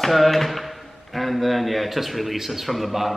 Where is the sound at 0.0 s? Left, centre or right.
Centre.